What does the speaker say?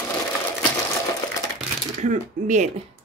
Bien.